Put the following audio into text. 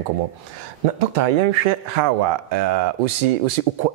Nkɔmmɔ na doctor, yɛnhwɛ how a wosi wokɔ.